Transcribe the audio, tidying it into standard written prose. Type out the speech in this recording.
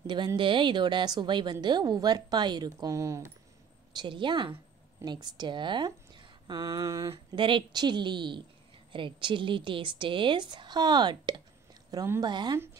இது வந்து இதோட சுவை வந்து உவர்ப்பாக இருக்கும். சரியா? Next, the red chilli. Red chilli taste is hot. ரொம்ப.